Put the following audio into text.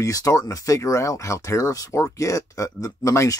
Are you starting to figure out how tariffs work yet? The main